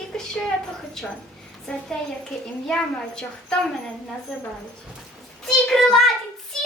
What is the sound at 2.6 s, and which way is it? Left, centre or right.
Speech, centre.